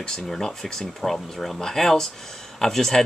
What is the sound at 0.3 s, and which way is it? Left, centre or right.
Speech, centre.